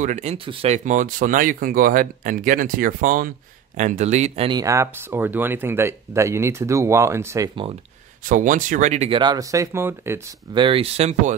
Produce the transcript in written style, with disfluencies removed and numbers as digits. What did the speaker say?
Booted into safe mode, so now you can go ahead and get into your phone and delete any apps or do anything that you need to do while in safe mode. So once you're ready to get out of safe mode, it's very simple.